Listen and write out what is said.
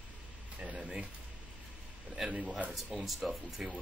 Enemy. An enemy will have its own stuff. We'll deal with.